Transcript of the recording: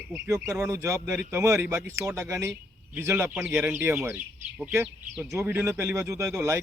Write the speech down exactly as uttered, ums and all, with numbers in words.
ઉપયોગ કરવાનું જવાબદારી તમારી, બાકી સો ટકાની રિઝલ્ટ આપવાની ગેરંટી અમારી. ઓકે, તો જો વિડીયોને પહેલી વાર જોતા હોય તો લાઈક.